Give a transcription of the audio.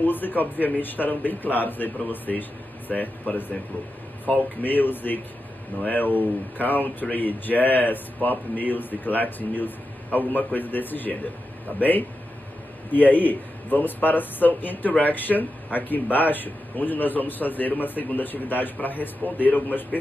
Música, obviamente, estarão bem claros aí para vocês, certo? Por exemplo, folk music, não é? Ou country, jazz, pop music, Latin music, alguma coisa desse gênero, tá bem? E aí, vamos para a seção Interaction, aqui embaixo, onde nós vamos fazer uma segunda atividade para responder algumas perguntas.